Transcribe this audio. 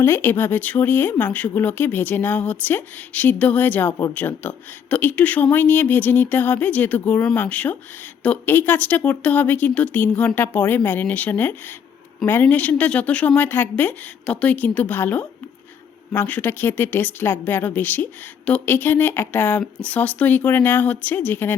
এভাবে ছড়িয়ে মাংসগুলোকে ভেজে নেওয়া হচ্ছে সিদ্ধ হয়ে যাওয়া পর্যন্ত। তো একটু সময় নিয়ে ভেজে নিতে হবে, যেহেতু গরুর মাংস। তো এই কাজটা করতে হবে কিন্তু 3 ঘন্টা পরে। ম্যারিনেশনটা যত সময় থাকবে ততই কিন্তু ভালো, মাংসটা খেতে টেস্ট লাগবে আরও বেশি। তো এখানে একটা সস তৈরি করে নেওয়া হচ্ছে, যেখানে